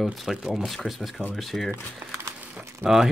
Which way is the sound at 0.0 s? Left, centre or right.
Centre.